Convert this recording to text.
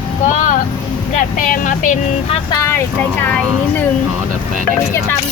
ก็ดัดแปลงมาเป็นภาคใต้ไกลๆนิดนึง อ๋อ ดัดแปลง อันนี้จะตำ